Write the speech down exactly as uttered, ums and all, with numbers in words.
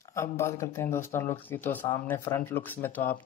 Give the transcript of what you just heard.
अब बात करते हैं दोस्तों लुक्स की, तो सामने फ्रंट लुक्स में तो आप।